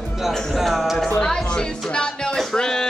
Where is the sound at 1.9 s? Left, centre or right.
Centre.